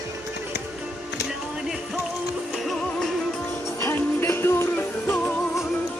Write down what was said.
Lanet olsun, sen de dursun.